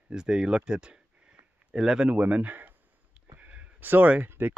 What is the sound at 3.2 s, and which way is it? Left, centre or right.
Sniff, right.